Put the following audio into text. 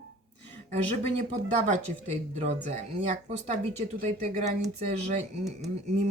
Żeby nie poddawać się w tej drodze. Jak postawicie tutaj te granice, że mimo